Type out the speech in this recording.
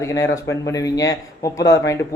அதிக நேரம் ஸ்பெண்ட் பண்ணுவீங்க. 30வது பாயிண்ட்.